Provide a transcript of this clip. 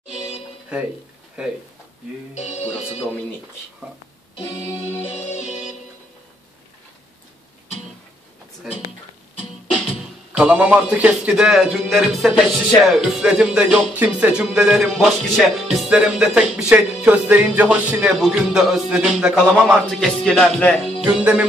Hey, hey, yeah. Burası Dominik. Hey. Kalamam artık eskide, dünlerimse pet şişe. Üfledim de yok kimse, cümlelerim boş gişe. Hislerimde tek bir şey, közleyince hoş yine. Bugün de özledim de kalamam artık eskilerle. Gündemim.